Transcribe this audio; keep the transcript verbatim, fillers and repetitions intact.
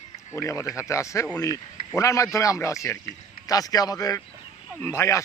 উনি আমাদের সাথে আছে, উনি ওনার মাধ্যমে আমরা আছি আর কি। তা আজকে আমাদের ভাই।